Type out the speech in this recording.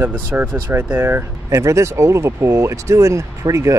Of the surface right there. And for this old of a pool, it's doing pretty good.